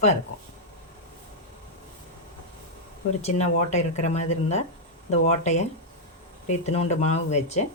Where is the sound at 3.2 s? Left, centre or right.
Left.